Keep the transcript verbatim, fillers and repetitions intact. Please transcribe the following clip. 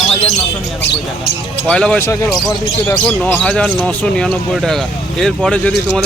হাজার নশো নিরানব্বই টাকা। পয়লা বৈশাখের অফার দিচ্ছে দেখো ন হাজার নশো নিরানব্বই টাকা। এরপরে যদি তোমাদের।